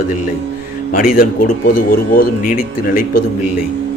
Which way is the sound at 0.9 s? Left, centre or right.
Left.